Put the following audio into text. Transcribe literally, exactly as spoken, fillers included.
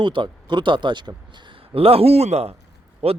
Крута, крута тачка. Лагуна.